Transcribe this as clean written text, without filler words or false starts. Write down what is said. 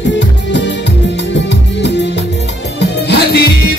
هدي.